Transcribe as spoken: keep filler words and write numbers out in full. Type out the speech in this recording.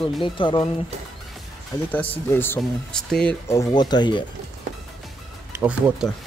So later on, I later see there is some stain of water here. Of water.